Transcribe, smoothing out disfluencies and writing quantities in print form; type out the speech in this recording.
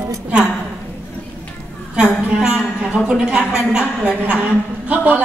ค่ะ ค่ะ ค่ะขอบคุณนะคะ แฟนคลับ เลยนะคะข้างบน